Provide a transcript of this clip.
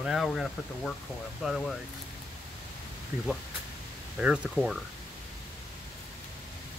Now we're going to put the work coil. By the way, if you look, there's the quarter.